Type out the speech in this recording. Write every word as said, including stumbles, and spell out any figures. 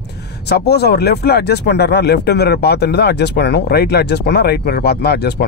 Suppose அவர் லெஃப்ட்டில் adjust பண்ணுறாருனா left mirror பார்த்துட்டு தான் அட்ஜஸ்ட் பண்ணணும். ரைட்டில் அட்ஜஸ்ட் பண்ணால் ரைட் மிரர் பார்த்து தான் அட்ஜஸ்ட் பண்ணணும்.